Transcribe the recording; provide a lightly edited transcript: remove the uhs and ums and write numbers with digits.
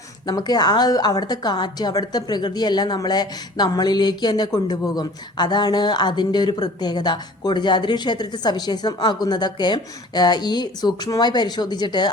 നമുക്ക് അവിടുത്തെ കാറ്റ്, അവിടുത്തെ പ്രകൃതിയെല്ലാം നമ്മളിലേക്ക് തന്നെ കൊണ്ടുപോകും. അതാണ് അതിന്റെ ഒരു പ്രത്യേകത. കുടജാദ്രി ക്ഷേത്രത്തെ സവിശേഷമാക്കുന്നതൊക്കെ ഈ സൂക്ഷ്മമായി പരിശോധിച്ചിട്ട്.